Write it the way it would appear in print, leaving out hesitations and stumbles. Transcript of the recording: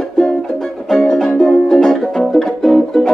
(no speech)